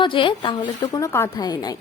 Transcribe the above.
যে তাহলে তো কোনো কথাই নাই।